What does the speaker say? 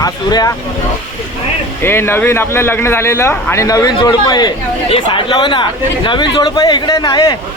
हा सूर्या, हे नवीन आपलं लग्न झालेलं आणि नवीन जोडपं हे. हे साईडला हो ना, नवीन जोडपं हे इकडे ना हे.